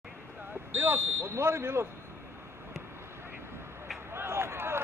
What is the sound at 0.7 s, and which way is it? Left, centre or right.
Speech, right.